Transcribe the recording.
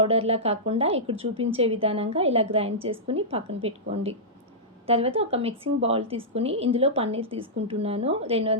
పౌడర్లా కాకుండా ఇక్కడ చూపించే విధానంగా ఇలా గ్రైండ్ చేసుకుని పక్కన పెట్టుకోండి. తర్వాత ఒక మిక్సింగ్ బౌల్ తీసుకుని ఇందులో పన్నీర్ తీసుకుంటున్నాను. 200.